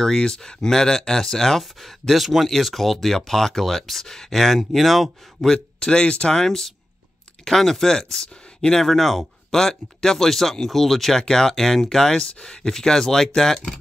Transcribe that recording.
Series MetaSF. This one is called the Apocalypse. And, you know, with today's times, it kind of fits. You never know. But definitely something cool to check out. And guys, if you guys like that,